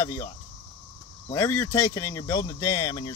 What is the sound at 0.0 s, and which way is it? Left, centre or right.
Speech, centre.